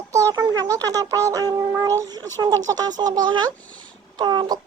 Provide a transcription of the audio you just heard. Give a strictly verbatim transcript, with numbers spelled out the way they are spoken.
দেখতে এরকম হবে, কাটার পরে মূল সৌন্দর্যটা আসলে বের হয়। তো।